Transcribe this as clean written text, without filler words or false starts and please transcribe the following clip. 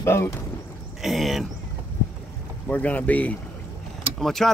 Boat, and I'm gonna try.